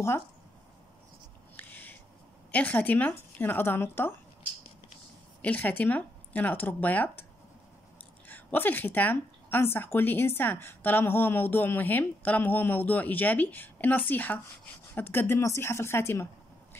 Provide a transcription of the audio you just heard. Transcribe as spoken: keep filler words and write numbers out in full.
الخاتمة هنا أضع نقطة، الخاتمة هنا أترك بياض. وفي الختام أنصح كل إنسان طالما هو موضوع مهم، طالما هو موضوع إيجابي، النصيحة، هتقدم نصيحة في الخاتمة.